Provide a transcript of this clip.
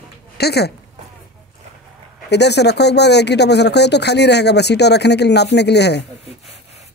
ठीक है, इधर से रखो एक बार, एक ईटा बस रखो, ये तो खाली रहेगा बस, ईटा रखने के लिए, नापने के लिए है।